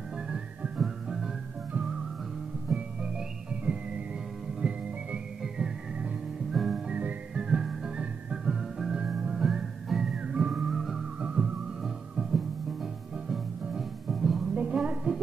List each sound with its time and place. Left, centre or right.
0.7 s whistling: centre
2.7 s music: centre
4.6 s whistling: centre
6.5 s whistling: centre
6.9 s whistling: right
7.3 s music: centre
11.1 s music: centre
11.8 s music: centre
14.5 s music: centre